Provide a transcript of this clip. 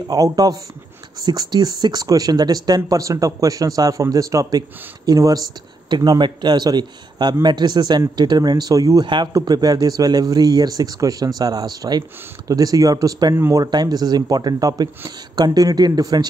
Out of 66 questions, that is 10% of questions are from this topic, inverse trigonometry, matrices and determinants. So you have to prepare this well. Every year 6 questions are asked, right? So this you have to spend more time. This is important topic. Continuity and differentiability.